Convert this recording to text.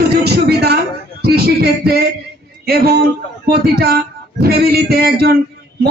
সুযোগ সুবিধা কৃষিক্ষেত্রে এবং প্রতিটা ফ্যামিলিতে একজন।